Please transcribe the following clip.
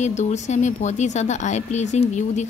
दूर से हमें बहुत ही ज़्यादा आई प्लीजिंग व्यू दिख।